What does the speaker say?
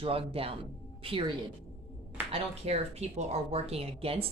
Drug down, period. I don't care if people are working against